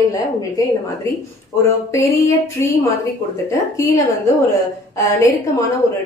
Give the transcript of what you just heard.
உங்களுக்கு இந்த மாதிரி ஒரு பெரிய ட்ரீ மாதிரி கொடுத்துட்டு கீழே வந்து ஒரு நெருக்கமான ஒரு